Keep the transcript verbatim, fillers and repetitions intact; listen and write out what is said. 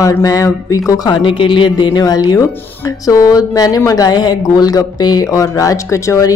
और मैं अभी को खाने के लिए देने वाली हूँ। सो, मैंने मंगाए हैं गोलगप्पे और राज कचौरी।